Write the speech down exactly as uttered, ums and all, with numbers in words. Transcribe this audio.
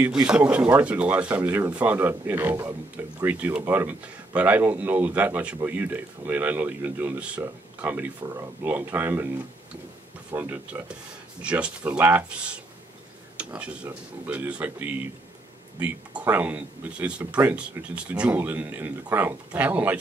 We spoke to Arthur the last time he was here and found out, you know, um, a great deal about him. But I don't know that much about you, Dave. I mean, I know that you've been doing this uh, comedy for a long time and performed it uh, Just for Laughs, which is uh, is like the the crown. It's, it's the prince. It's, it's the jewel in, in the crown. What the hell am I